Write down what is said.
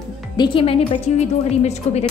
देखिए मैंने बची हुई 2 हरी मिर्च को भी रख